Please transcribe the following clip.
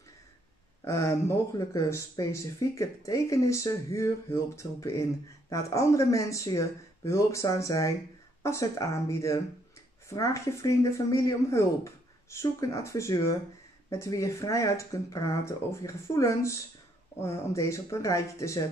Mogelijke specifieke betekenissen, huur hulptroepen in. Laat andere mensen je behulpzaam zijn als ze het aanbieden. Vraag je vrienden en familie om hulp. Zoek een adviseur met wie je vrijuit kunt praten over je gevoelens, om deze op een rijtje te zetten.